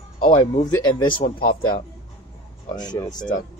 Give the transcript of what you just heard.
Oh, I moved it and this one popped out. Oh shit, it's stuck.